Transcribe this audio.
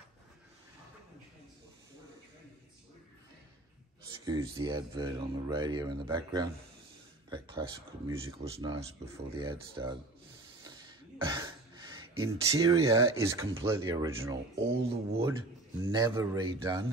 Excuse the advert on the radio in the background. That classical music was nice before the ad started. Interior is completely original. All the wood, never redone.